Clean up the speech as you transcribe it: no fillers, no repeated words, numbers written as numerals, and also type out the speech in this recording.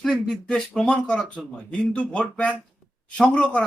বিদ্বেষ প্রমাণ করার জন্য, হিন্দু ভোট ব্যাংক সংগ্রহ করার।